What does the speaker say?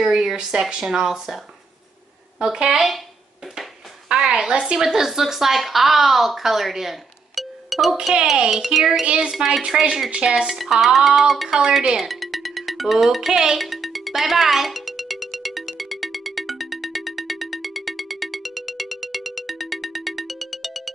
Section also. Okay? All right, let's see what this looks like all colored in. Okay, here is my treasure chest all colored in. Okay, bye-bye.